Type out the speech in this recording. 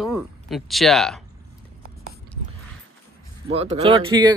अच्छा। बहुत। चलो ठीक है।